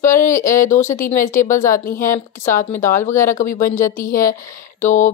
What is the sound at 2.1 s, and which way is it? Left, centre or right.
Speech, centre.